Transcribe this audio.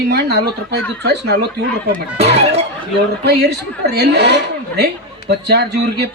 ಮಾಡಿ 40 ರೂಪಾಯಿ ಇದ್ದು ಚಾಯ್ಸ್ 47 ರೂಪಾಯಿ ಮಾಡಿ 7 ರೂಪಾಯಿ ಏರಿಸ್ಬಿಟ್ಟಾರೆ. ಎಲ್ಲಿ ನೋಡ್ಕೊಂಡ್ರಿ ಬಸ್ ಚಾರ್ಜ್ ಇವ್ರಿಗೆ.